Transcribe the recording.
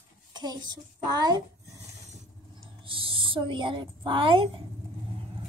Okay, so 5. So we added 5.